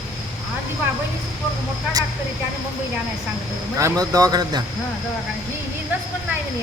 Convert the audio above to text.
आधी बहिणीच पोरगं मोठा डॉक्टर आहे, त्याने मुंबईला आणायला सांगितलं होतं. काय मग दवाखान्यात न्या. हां, दवाखान्यात. ही ही नस पण नाही म्हणे.